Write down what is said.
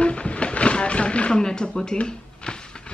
I have something from Net-a-Porter.